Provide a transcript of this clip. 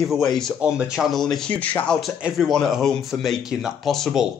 Giveaways on the channel, and a huge shout out to everyone at home for making that possible.